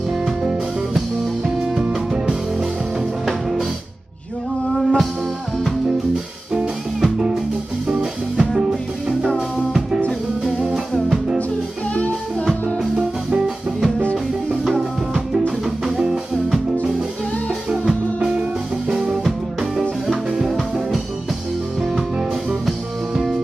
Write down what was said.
You're mine, and we belong together. Together. Yes, we belong together. Together. For eternity.